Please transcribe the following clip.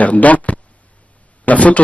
Donc, la photo.